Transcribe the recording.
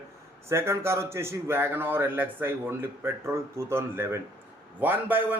Second car వచ్చేసి WagonR LXI, only petrol, 2011, 1 by 1.